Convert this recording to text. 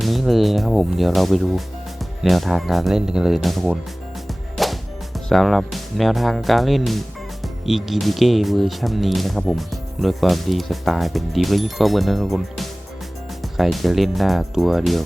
นี้เลยนะครับผมเดี๋ยวเราไปดู แนวทางการเล่นกันเลยนะทุกคน สำหรับแนวทางการเล่น อีกิติเก้เวอร์ชันนี้นะครับผมด้วยความที่สไตล์เป็น deep lying forward นะทุกคน ใครจะเล่นหน้าตัวเดียว